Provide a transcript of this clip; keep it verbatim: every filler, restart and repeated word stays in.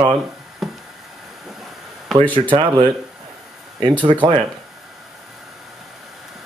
On. Place your tablet into the clamp.